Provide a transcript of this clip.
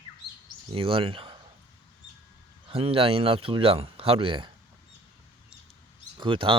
이걸 한 장이나 두 장 하루에. 그 다음.